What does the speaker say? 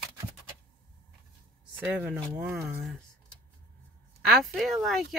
Seven of Wands. I feel like